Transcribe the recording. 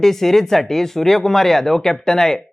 सिरीजसाठी Suryakumar Yadav captain आहे.